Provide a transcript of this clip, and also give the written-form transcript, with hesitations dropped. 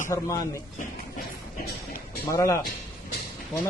ధర్మాన్ని మరలా.